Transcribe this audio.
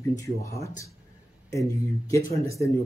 Into your heart and you get to understand your